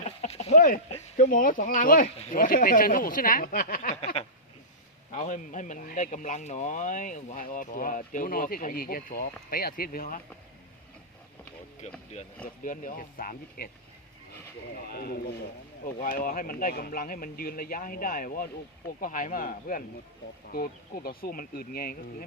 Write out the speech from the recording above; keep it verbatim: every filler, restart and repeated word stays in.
เฮ้ยชั่วโมงละสองลังเว้ย 我จะเป็นชนุสินะ เอาให้ให้มันได้กำลังน้อยว่าว่าเผื่อเจอ รู้น วัว ที่เขายีจะจบไปอาทิตย์ไปฮะ เกือบเดือน เกือบเดือนเดี๋ยว เจ็ดสามยี่สิบเอ็ด โอ้วายว่าให้มันได้กำลังให้มันยืนระยะให้ได้เพราะว่าโอ้ก็หายมาเพื่อนตัวคู่ต่อสู้มันอืดไงก็คือให้